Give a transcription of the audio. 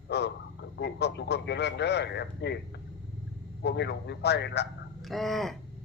เออ มีความสุขความเจริญเด้อ เอฟซี บ่มีโรคมีภัยละ ค่ะ